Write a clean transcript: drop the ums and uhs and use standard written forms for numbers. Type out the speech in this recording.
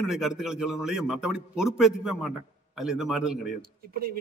என்னுடைய கருத்துக்களை சொல்லணும், மற்றபடி பொறுப்பேற்றுக்கவே மாட்டேன். அதுல எந்த மாறுதலும் கிடையாது. இப்படி.